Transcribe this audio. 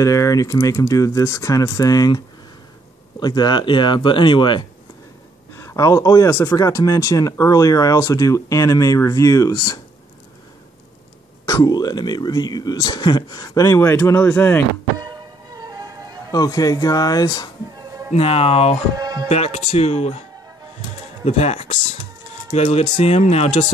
Midair, and you can make him do this kind of thing. Like that, yeah. But anyway. Oh yes, I forgot to mention earlier, I also do anime reviews. Cool anime reviews. But anyway, to another thing. Okay, guys. Now, back to the packs. You guys will get to see them. Now, just